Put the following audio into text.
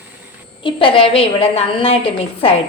ഇപ്പം റവ ഇവിടെ നന്നായിട്ട് മിക്സ്.